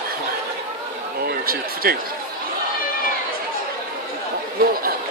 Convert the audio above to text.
역시 투쟁.